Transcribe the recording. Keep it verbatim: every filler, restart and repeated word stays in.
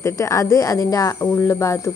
എടുത്തിട്ട് അത് അതിന്റെ ഉള്ളു ഭാഗത്ത്.